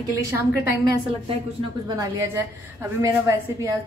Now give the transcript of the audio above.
के लिए शाम के टाइम में ऐसा लगता है कुछ ना कुछ बना लिया जाए। अभी मेरा वैसे भी आज।